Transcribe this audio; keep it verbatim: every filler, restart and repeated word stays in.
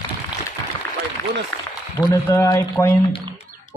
Bonus. Bonus एक coin.